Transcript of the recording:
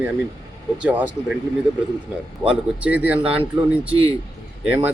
I mean వచ్చే hostel రెంట్ల మీద బ్రతుకుతున్నారు. వాళ్ళకి వచ్చేది అన్న దాంట్లో నుంచి.